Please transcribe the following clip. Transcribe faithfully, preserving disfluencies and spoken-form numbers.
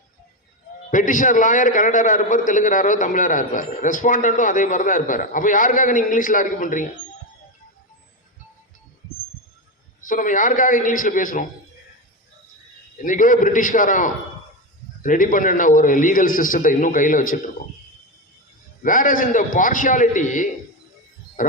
Petitioner lawyer கன்னடராக இருப்பார், தெலுங்கராரோ தமிழராக இருப்பார். ரெஸ்பாண்டன்ட்டும் அதே மாதிரி தான் இருப்பார். அப்போ யாருக்காக நீங்கள் இங்கிலீஷில் ஆர்கியூ பண்ணுறீங்க? ஸோ நம்ம யாருக்காக இங்கிலீஷில் பேசுகிறோம்? என்றைக்கோ பிரிட்டிஷ்காரன் ரெடி பண்ணின ஒரு லீகல் சிஸ்டத்தை இன்னும் கையில் வச்சுட்டு இருக்கோம். வேற இந்த பார்ஷியாலிட்டி.